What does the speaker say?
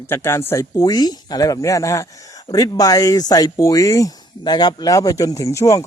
จากการใส่ปุ๋ยอะไรแบบเนี้ยนะฮะริดใบใส่ปุ๋ยนะครับ แล้วไปจนถึงช่วง